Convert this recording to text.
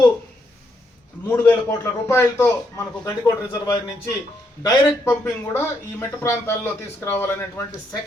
3,000 కోట్ల రూపాయలతో మనకు గండికోట రిజర్వాయర్ నుంచి డైరెక్ట్ పంపింగ్ కూడా ఈ మెట్ట ప్రాంతాల్లో తీసుకురావాలనేటువంటి.